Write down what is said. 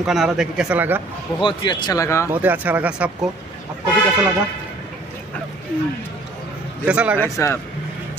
का नारा देख के कैसा लगा? बहुत ही अच्छा लगा। बहुत ही अच्छा लगा सबको। आपको भी कैसा लगा? कैसा लगा? भाई साहब।